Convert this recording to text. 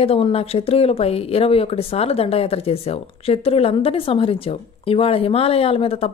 ఉన్న క్షత్రియులపై 21 సార్లు దండయాత్ర చేశావు. క్షత్రియులందరినీ సంహరించావు. ఇవాళ హిమాలయాల మీద.